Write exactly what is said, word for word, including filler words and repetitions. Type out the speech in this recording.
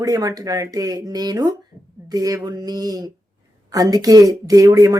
ఏమంటున్నాడంటే నేను దేవుణ్ణి. అందుకే దేవుడు ఏమంటున్నాడు?